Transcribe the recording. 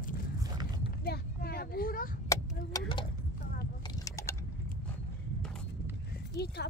بیا، بیا، برو، برو. یه تا.